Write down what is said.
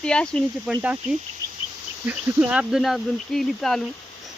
ती अश्विनीची पण टाकी अब्दून अब्दून केली चालू.